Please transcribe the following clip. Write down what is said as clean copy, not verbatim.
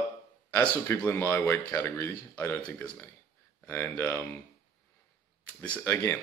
As for people in my weight category, I don't think there's many. And this, again,